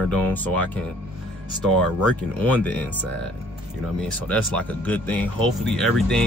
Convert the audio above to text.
On so I can start working on the inside. You know what I mean? So that's like a good thing. Hopefully everything